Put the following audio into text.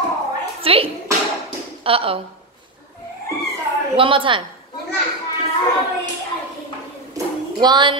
Three. Uh-oh. One more time. One.